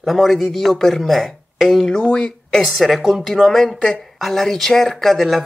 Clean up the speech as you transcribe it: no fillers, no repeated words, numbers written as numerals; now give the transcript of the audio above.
L'amore di Dio per me e in Lui essere continuamente alla ricerca della